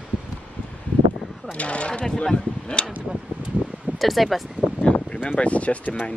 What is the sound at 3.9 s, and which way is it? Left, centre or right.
Speech, centre.